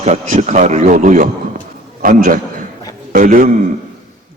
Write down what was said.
Çıkar yolu yok. Ancak ölüm.